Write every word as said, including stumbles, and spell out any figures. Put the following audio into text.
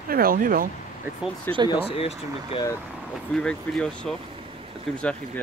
Jawel, jawel. Ik vond Sydney als eerst toen ik uh, op vuurwerkvideo's zocht. En toen zag ik.